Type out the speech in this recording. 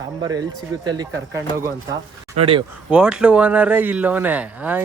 ಸಾಂಬಾರು ಎಲ್ಲಿ ಸಿಗುತ್ತೆ ಅಲ್ಲಿ ಕರ್ಕೊಂಡು ಹೋಗು ಅಂತ. ನೋಡಿ, ಹೋಟ್ಲು ಓನರೇ ಇಲ್ಲೋನೆ.